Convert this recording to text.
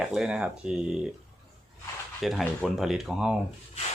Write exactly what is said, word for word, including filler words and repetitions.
กเลยนะครับ ที่ เฮ็ดให้ผลผลิตของเรา